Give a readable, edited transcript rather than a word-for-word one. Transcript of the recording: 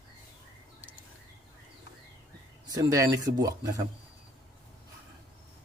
เส้นแดงนี่คือบวกนะครับ